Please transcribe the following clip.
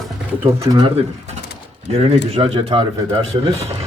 Bu topçu nerededir? Yerini güzelce tarif ederseniz.